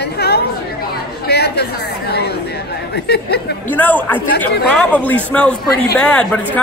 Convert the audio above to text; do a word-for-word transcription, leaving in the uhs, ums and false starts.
And how bad does it smell on that island? You know, I think it probably smells pretty bad, but it's kind